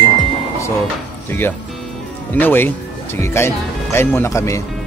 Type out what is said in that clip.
So, sige. Anyway, sige, kain muna kami.